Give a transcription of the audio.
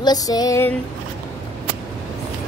Listen.